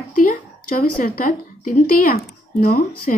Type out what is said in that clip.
तिया 24 अर्थात 3 तिया 9।